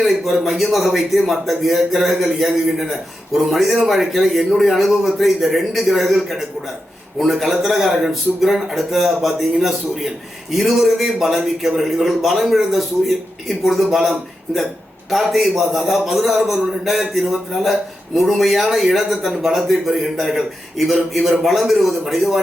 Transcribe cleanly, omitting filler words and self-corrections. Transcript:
மையமாக வைத்தே மற்ற கிரகங்கள் இயங்குகின்றன. ஒரு மனிதன் வாழ்க்கையில் என்னுடைய அனுபவத்தில் இந்த ரெண்டு கிரகங்கள் கிடக்கூடாது. ஒன்று கலத்திரகாரகன் சுக்கிரன், அடுத்ததாக பார்த்தீங்கன்னா சூரியன். இருவருமே பலமிக்கவர்கள். இவர்கள் பலம் இழந்த சூரியன் இப்பொழுது பலம் இந்த கார்த்திகை மாதம், அதாவது 16/11/2024 முழுமையான இழந்த தன் பலத்தை பெறுகின்றார்கள். இவர் பலம் பெறுவது மனித